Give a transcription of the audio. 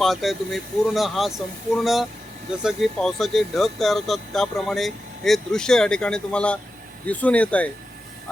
पाहताय तुम्ही पूर्ण हा संपूर्ण जसं की पावसाचे ढग तयार होतात त्याप्रमाणे हे दृश्य या ठिकाणी तुम्हाला दिसून येत आहे.